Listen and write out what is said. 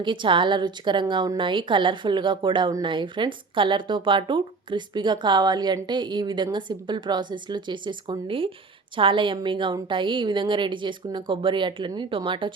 చాలా రుచికరంగా ఉన్నాయి, కలర్ఫుల్గా కూడా ఉన్నాయి ఫ్రెండ్స్. కలర్తో పాటు క్రిస్పీగా కావాలి అంటే ఈ విధంగా సింపుల్ ప్రాసెస్లో చేసేసుకోండి, చాలా యమ్మీగా ఉంటాయి. ఈ విధంగా రెడీ చేసుకున్న కొబ్బరి అట్లని టొమాటో.